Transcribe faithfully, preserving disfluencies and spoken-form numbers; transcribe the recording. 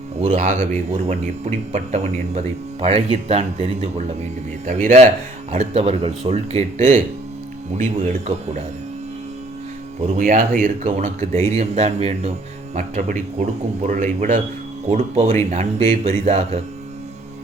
ஒரு ஆகவே ஒருவன் எப்படிப்பட்டவன் என்பதை பழகித்தான் தெரிந்து கொள்ள வேண்டுமே தவிர அடுத்தவர்கள் சொல் கேட்டு முடிவு எடுக்கக்கூடாது. பொறுமையாக இருக்க உனக்கு தைரியம்தான் வேண்டும். மற்றபடி கொடுக்கும் பொருளை விட கொடுப்பவரின் அன்பே பெரிதாக.